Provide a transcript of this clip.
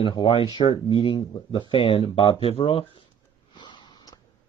In a Hawaiian shirt meeting the fan, Bob Pivaroff.